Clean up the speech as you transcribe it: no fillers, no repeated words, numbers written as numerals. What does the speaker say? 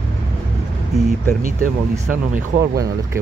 Y permite movilizarnos mejor. Bueno, los que